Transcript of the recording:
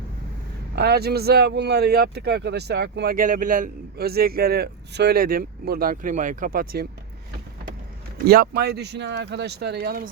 Aracımıza bunları yaptık arkadaşlar. Aklıma gelebilen özellikleri söyledim. Buradan klimayı kapatayım. Yapmayı düşünen arkadaşları yanımıza